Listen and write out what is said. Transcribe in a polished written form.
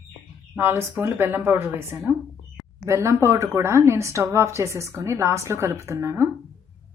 4 స్పూన్లు బెల్లం పౌడర్ వేసాను. బెల్లం పౌడర్ కూడా నేను స్టవ్ ఆఫ్ చేసేసుకుని లాస్ట్లో కలుపుతున్నాను.